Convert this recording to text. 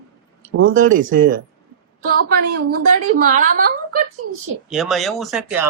ઉંદરડી છે. તો પણ એ ઉંદરડી માળામાં શું કરતી છે? એમાં એવું છે કે.